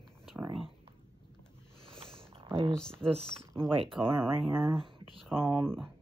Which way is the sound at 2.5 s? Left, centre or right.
Right.